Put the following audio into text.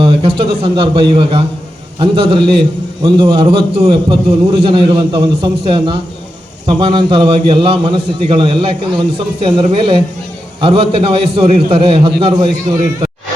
ಕಷ್ಟದ ಸಂದರ್ಭ ಇವಾಗ. ಅಂಥದ್ರಲ್ಲಿ ಒಂದು 60, 70, 100 ಜನ ಇರುವಂಥ ಒಂದು ಸಂಸ್ಥೆಯನ್ನು ಸಮಾನಾಂತರವಾಗಿ ಎಲ್ಲ ಮನಸ್ಥಿತಿಗಳನ್ನು ಎಲ್ಲ, ಯಾಕೆಂದರೆ ಒಂದು ಸಂಸ್ಥೆ ಅಂದ್ರ ಮೇಲೆ 60ನೇ ವಯಸ್ಸಿನವರು ಇರ್ತಾರೆ, 16 ವಯಸ್ಸಿನವರು ಇರ್ತಾರೆ.